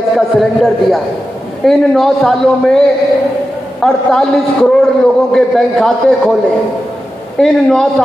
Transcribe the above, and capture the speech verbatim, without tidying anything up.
का सिलेंडर दिया। इन नौ सालों में अड़तालीस करोड़ लोगों के बैंक खाते खोले। इन नौ।